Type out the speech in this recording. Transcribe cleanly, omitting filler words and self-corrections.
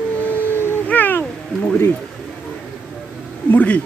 मुर्गी। मुर्गी।